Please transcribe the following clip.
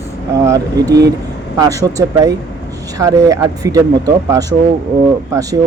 আর এটির পাশ হচ্ছে প্রায় 8.5 ফিটের মতো, পাশেও।